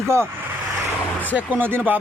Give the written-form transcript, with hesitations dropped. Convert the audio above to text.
সে কোনোদিন বাবা।